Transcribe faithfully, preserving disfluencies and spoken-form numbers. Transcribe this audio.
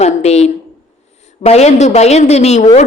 வந்தேன். பயந்து பயந்து நீ ஓடு.